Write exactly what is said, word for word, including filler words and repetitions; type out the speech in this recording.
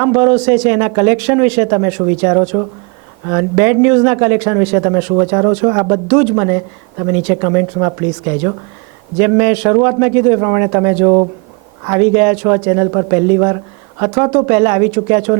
ભરોસે છે એના કલેક્શન વિશે તમે શું વિચારો છો, બેડ ન્યૂઝના કલેક્શન વિશે તમે શું વિચારો છો, આ બધું જ મને તમે નીચે કમેન્ટ્સમાં પ્લીઝ કહેજો. જેમ મેં શરૂઆતમાં કીધું એ પ્રમાણે તમે જો આવી ગયા છો આ ચેનલ પર પહેલી વાર અથવા તો પહેલાં આવી ચૂક્યા છો.